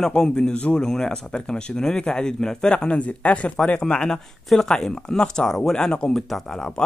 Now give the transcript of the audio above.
نقوم بالنزول هنا أساطير كما تشاهدون هنالك العديد من الفرق. ننزل آخر فريق معنا في القائمة نختاره، والآن نقوم بالضغط على.